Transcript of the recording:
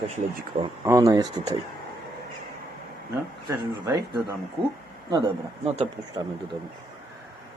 Śledzik, o, ona jest tutaj. No, chcesz już wejść do domku? No dobra, no to puszczamy do domku.